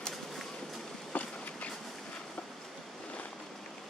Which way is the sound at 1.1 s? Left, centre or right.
Left.